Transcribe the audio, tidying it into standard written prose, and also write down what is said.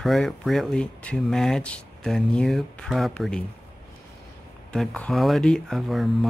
Appropriately to match the new property. The quality of our